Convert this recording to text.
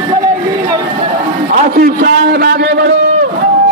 आसिफ साहब आगे बढ़ो।